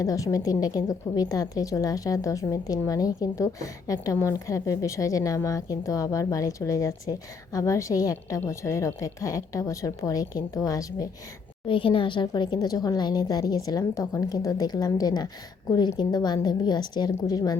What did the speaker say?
দশমীর দিনটা কিন্তু খুবই তাড়াতাড়ি চলে আসে, আর দশমীর দিন মানেই কিন্তু একটা মন খারাপের বিষয় যে না, মা কিন্তু আবার বাড়ি চলে যাচ্ছে, আবার সেই একটা বছরের অপেক্ষা, একটা বছর পরে কিন্তু আসবে। তো এখানে আসার পরে কিন্তু যখন লাইনে দাঁড়িয়েছিলাম তখন কিন্তু দেখলাম যে না, গুড়ির কিন্তু বান্ধবী আসছে, আর গুড়ির।